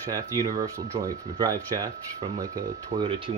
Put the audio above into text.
Shaft universal joint from a drive shaft from like a Toyota.